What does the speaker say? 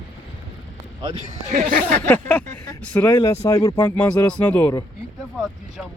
Hadi. Sırayla Cyberpunk manzarasına doğru. İlk defa atlayacağım.